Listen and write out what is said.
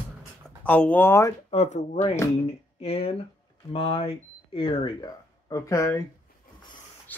A lot of rain in my area, okay?